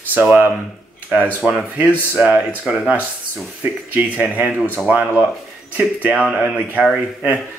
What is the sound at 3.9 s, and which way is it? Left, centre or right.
Speech, right.